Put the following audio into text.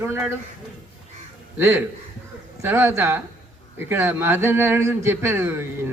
ఉన్నాడు? లేరు. తర్వాత ఇక్కడ మహాదేవనారాయణ గురించి చెప్పారు.